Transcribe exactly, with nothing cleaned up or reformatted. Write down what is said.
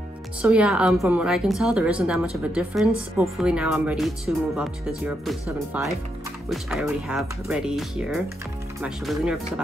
So yeah, um, from what I can tell, there isn't that much of a difference. Hopefully now I'm ready to move up to the zero point seven five, which I already have ready here. I'm actually really nervous about.